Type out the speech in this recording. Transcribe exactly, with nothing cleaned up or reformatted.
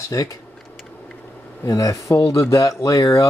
And I folded that layer up.